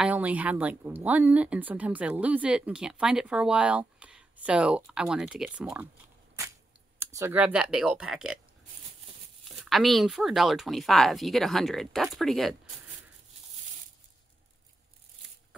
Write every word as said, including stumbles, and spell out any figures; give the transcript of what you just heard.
I only had like one, and sometimes I lose it and can't find it for a while. So I wanted to get some more. So I grabbed that big old packet. I mean, for a dollar twenty-five, you get a hundred. That's pretty good.